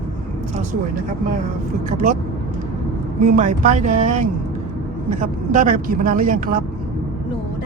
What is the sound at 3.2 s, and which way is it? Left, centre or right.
Speech, centre.